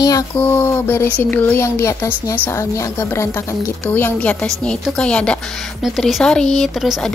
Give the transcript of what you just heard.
Ini aku beresin dulu yang di atasnya, soalnya agak berantakan gitu. Yang di atasnya itu kayak ada nutrisari, terus ada